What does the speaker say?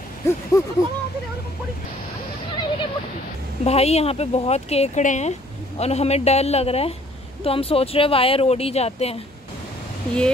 भाई यहाँ पे बहुत केकड़े हैं और हमें डर लग रहा है, तो हम सोच रहे हैं वाया रोड ही जाते हैं। ये।